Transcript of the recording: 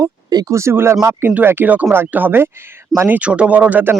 এই কুচিগুলোর মাপ কিন্তু একই রকম রাখতে হবে, মানে ছোট বড় যাতে।